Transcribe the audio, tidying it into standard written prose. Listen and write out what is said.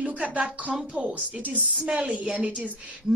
Look at that compost. It is smelly and it is